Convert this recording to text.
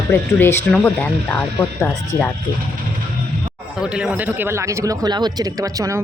তারপর একটু রেস্ট নেবো, দেন তারপর তো আসছি রাতে। হোটেলের মধ্যে ঢুকে এবার লাগেজগুলো খোলা হচ্ছে, দেখতে পাচ্ছ মানে।